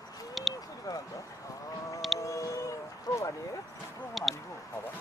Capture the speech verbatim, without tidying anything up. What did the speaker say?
소리가 난다. 아, 프록 아니에요? 프록은 아니고 봐봐.